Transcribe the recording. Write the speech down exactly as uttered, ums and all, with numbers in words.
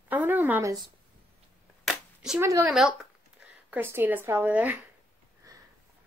I wonder where Mom is. She went to go get milk. Christina's probably there.